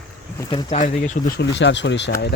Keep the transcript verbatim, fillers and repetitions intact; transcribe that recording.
এখানে চারিদিকে শুধু সরিষা আর সরিষা। এটা।